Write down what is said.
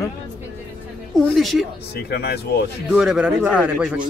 11. Synchronize watch. 2 ore per arrivare, poi faccio.